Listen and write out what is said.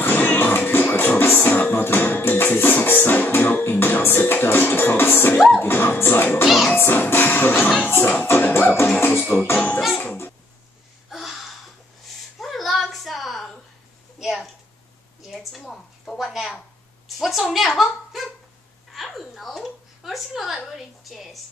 What a long song. Yeah. Yeah, it's long. But what now? What song now, huh? I don't know. I'm just gonna let Rudy just.